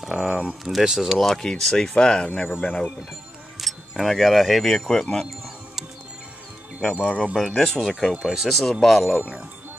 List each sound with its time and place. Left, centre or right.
0.0 s speech: centre
1.1 s speech: centre; by 2.9 s left
3.5 s speech: centre
6.8 s speech: centre
8.1 s speech: centre
8.5 s speech: centre